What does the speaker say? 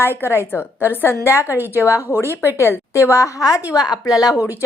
काय करायचं तर संध्याकाळी जेव्हा होळी पेटेल तेव्हा हा दिवा आपल्याला होळीच्या